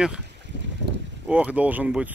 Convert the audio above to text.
Ох, должен быть.